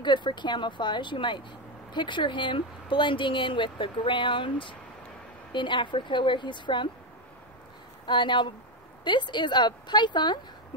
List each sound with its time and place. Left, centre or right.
0.0 s speech: left
8.1 s speech: left